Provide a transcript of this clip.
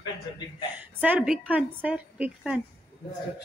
Sir, big fan, sir, big fan.